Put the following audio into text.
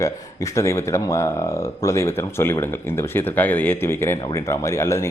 இஷ்ட தெய்வத்திடம், குலதெய்வத்திடம் சொல்லிவிடுங்கள், இந்த விஷயத்திற்காக இதை ஏற்றி வைக்கிறேன் அப்படின்ற மாதிரி. அல்லது